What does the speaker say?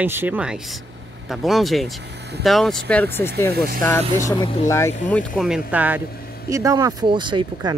Encher mais, tá bom, gente? Então, espero que vocês tenham gostado. Deixa muito like, muito comentário e dá uma força aí pro canal.